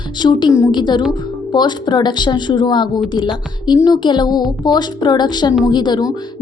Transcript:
Shooting ಮುಗಿದರೂ post production ಶುರುವಾಗುವುದಿಲ್ಲ. ಇನ್ನು ಕೆಲವು post production ಮುಗಿದರೂ.